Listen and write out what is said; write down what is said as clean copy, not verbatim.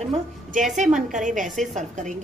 जैसे मन करे वैसे सर्व करेंगे।